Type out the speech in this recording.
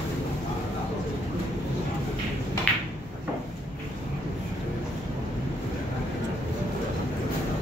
(no speech)